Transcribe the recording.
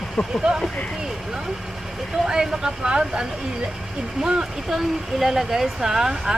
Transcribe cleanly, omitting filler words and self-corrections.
Ito ang puti, no? Ito ay makapag, ano, ito ang ilalagay sa